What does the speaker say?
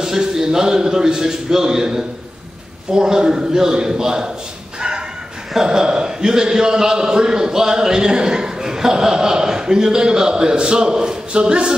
936 billion, 400 million miles. You think you are not a frequent flyer, amen? When you think about this. So this